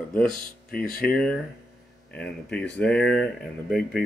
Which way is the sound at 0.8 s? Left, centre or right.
Left.